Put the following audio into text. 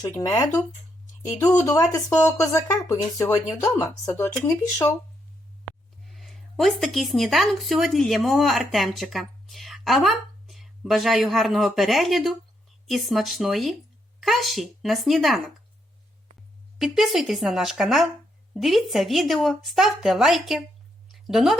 Чуть меду. І йду годувати свого козака, бо він сьогодні вдома в садочок не пішов. Ось такий сніданок сьогодні для мого Артемчика. А вам бажаю гарного перегляду і смачної каші на сніданок. Підписуйтесь на наш канал, дивіться відео, ставте лайки. До нових